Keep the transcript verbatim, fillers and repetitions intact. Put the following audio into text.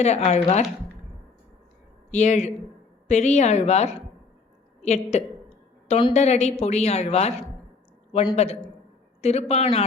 ஆழ்வார். ஏழு. பெரியாழ்வார். எட்டு. தொண்டரடி பொடியாழ்வார். ஒன்பது. திருப்பாணாழ்வார்.